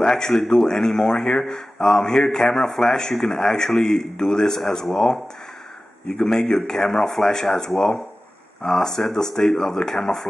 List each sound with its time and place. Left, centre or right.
0.0 s a man's voice: centre
0.7 s speech: centre